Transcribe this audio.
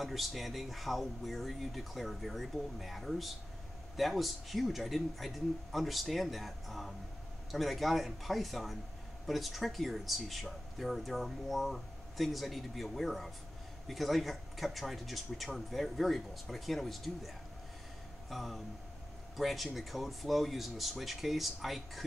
Understanding how where you declare a variable matters. That was huge. I didn't understand that. I mean, I got it in Python, but it's trickier in C#. There are more things I need to be aware of because I kept trying to just return variables, but I can't always do that. Branching the code flow using the switch case, I could